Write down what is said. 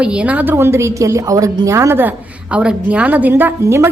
ಏನಾದರೂ ಒಂದು ರೀತಿಯಲ್ಲಿ ಅವರ ಜ್ಞಾನದಿಂದ ನಿಮಗೆ.